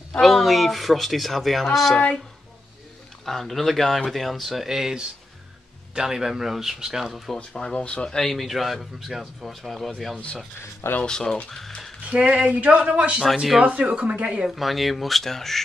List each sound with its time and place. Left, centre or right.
0.2 s speech: centre
3.3 s speech: centre
7.3 s speech: centre
8.3 s speech: centre
12.0 s a sound: right
13.2 s speech: centre
14.0 s a sound: right
14.5 s speech: centre